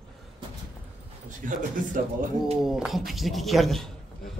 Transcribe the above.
Hoş geldiniz, sefalar. Oo, tam pikniklik yerdir.